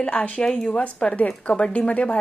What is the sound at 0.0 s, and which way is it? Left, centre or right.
Speech, left.